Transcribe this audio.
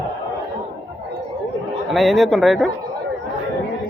అన్న, ఏం చెప్తున్నారు రేటు?